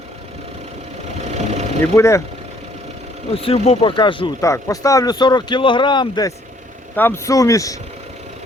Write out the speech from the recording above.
І буде, ну, сівбу покажу. Так, поставлю 40 кілограм десь. Там суміш.